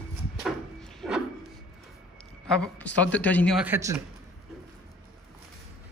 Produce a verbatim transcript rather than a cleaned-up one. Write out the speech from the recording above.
啊不，烧掉进电话开机了。